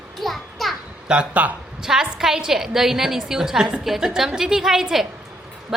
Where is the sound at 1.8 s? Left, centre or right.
Centre.